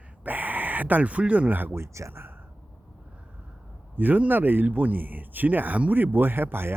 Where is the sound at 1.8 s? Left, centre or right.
Right.